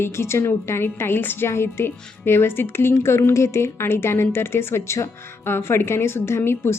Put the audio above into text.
Kitchen ओटा आणि tiles जे आहेत ते व्यवस्थित क्लीन करून घेते आणि त्यानंतर ते स्वच्छ फडक्याने सुद्धा मी.